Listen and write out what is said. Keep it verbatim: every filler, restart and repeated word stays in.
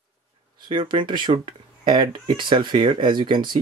So your printer should add itself here, as you can see.